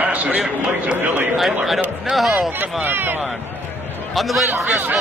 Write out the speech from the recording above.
What do you, I don't know. Come on, come on. On the way to the Fiesta Bowl.